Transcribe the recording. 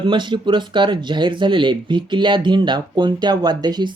पद्मश्री पुरस्कार जाहीर झालेले भिकल्या धिंडा कोणत्या वाद्याशी?